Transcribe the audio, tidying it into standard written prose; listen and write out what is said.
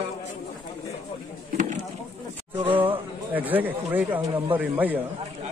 Oro exact accurate ang number rimaiya.